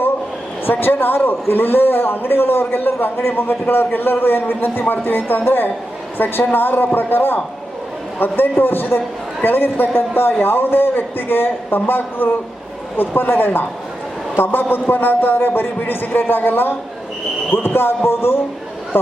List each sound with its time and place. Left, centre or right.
0.6 s a man's voice: left